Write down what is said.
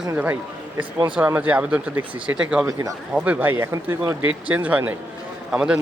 যে ভাই স্পন্সর আমরা যে আবেদনটা দেখছি সেটা কি হবে কিনা? হবে ভাই, এখন তো কোনো ডেট চেঞ্জ হয় নাই আমাদের।